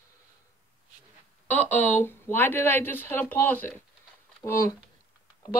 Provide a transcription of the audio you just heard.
Uh-oh, why did I just hit a pause it? Well,